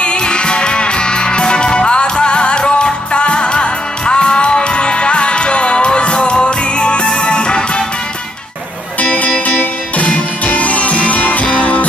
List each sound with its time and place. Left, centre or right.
0.0 s music: left
9.5 s music: left
10.0 s music: left